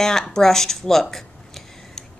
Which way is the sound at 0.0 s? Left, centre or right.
Centre.